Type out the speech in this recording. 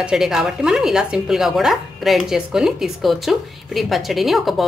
పచ్చడి కాబట్టి మనం ఇలా సింపుల్గా కూడా గ్రైండ్ చేసుకొని తీసుకోవచ్చు. ఇప్పుడు ఈ పచ్చడిని ఒక